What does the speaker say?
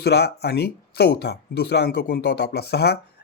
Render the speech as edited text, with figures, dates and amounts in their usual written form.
दुसरा आणि चौथा. दुसरा अंक कोणता होता आपला? 6.